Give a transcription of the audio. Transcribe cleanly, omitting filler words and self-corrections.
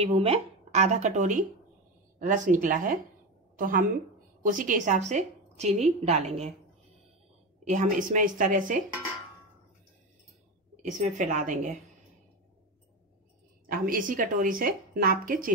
नींबू में आधा कटोरी रस निकला है, तो हम उसी के हिसाब से चीनी डालेंगे। ये हम इसमें इस तरह से इसमें फैला देंगे। हम इसी कटोरी से नाप के चीनी।